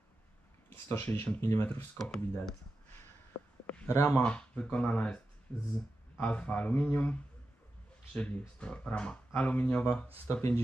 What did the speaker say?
160 mm skoku widelca. Rama wykonana jest z alfa aluminium, czyli jest to rama aluminiowa, 150.